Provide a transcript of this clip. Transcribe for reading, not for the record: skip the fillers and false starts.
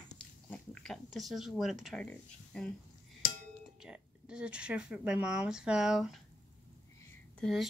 Oh my God, this is one of the chargers, and this is a charger for my mom's phone. This is